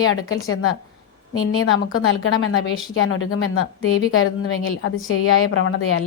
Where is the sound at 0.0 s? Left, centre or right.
Left.